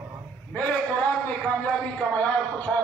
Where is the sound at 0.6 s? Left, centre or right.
Centre.